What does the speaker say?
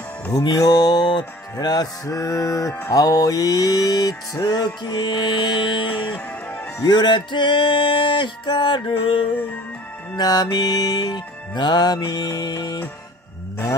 海を照らす青い月、揺れて光る波波。